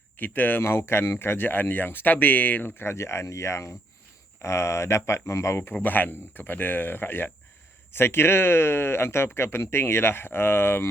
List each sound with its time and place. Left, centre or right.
0.2 s speech: left
5.7 s speech: left